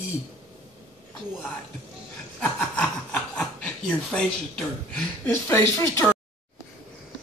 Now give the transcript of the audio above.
What? Your face is turned. His face was turned.